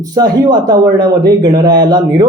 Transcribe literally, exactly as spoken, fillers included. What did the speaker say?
उत्साही वातावरणामध्ये गणरायाला निरोप.